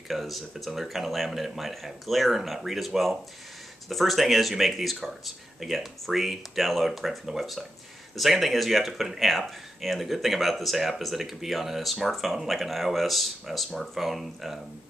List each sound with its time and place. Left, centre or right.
0.1 s speech: centre